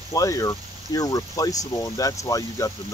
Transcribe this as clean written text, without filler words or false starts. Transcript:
Player irreplaceable, and that's why you got the